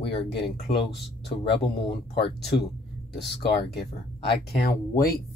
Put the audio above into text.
We are getting close to Rebel Moon Part 2, The Scargiver. I can't wait.